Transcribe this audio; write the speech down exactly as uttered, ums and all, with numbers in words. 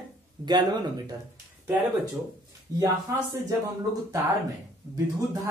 Galvanometer. प्यारे बच्चों, यहां से जब हम लोग तार में विद्युत धारा।